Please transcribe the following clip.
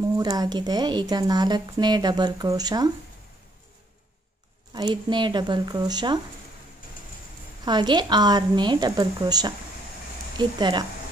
ಮೂರಾಗಿದೆ. ಈಗ ನಾಲ್ಕನೇ double crochet, ಐದನೇ ಡಬಲ್ ಕ್ರೋಶ, ಹಾಗೆ ಆರನೇ ಡಬಲ್ ಕ್ರೋಶ ಈ ಥರ.